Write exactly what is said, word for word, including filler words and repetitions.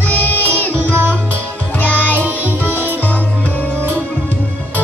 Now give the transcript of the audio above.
Сильно я її люблю.